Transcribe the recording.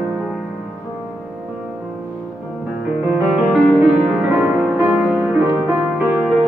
(no speech)